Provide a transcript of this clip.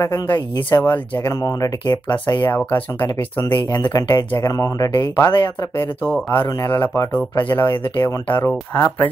రకంగా ఈ సవాల్ జగన్మోహన్ రెడ్డికి ప్లస్ అయ్యే అవకాశం కనిపిస్తుంది. ఎందుకంటే జగన్మోహన్ రెడ్డి పాదయాత్ర పేరుతో 6 నెలల పాటు ప్రజల ఎదుటే ఉంటారు. ఆ